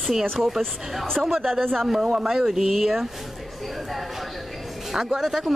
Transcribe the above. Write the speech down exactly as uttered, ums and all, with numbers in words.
Sim, as roupas são bordadas à mão, a maioria. Agora tá com